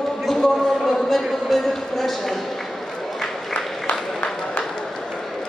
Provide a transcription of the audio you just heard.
Blue corner, Магомед Магомедов, Russia.